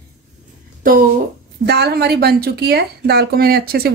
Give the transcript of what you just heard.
तो दाल हमारी बन चुकी है। दाल को मैंने अच्छे से